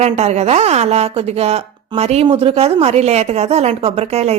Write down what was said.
అంటారు కదా, అలా కొద్దిగా మరీ ముదురు కాదు మరీ లేత కాదు, అలాంటి కొబ్బరికాయలు.